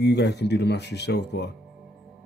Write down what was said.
You guys can do the maths yourself, but.